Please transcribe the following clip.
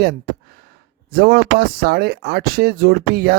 जवळपास 850 जोडपी या.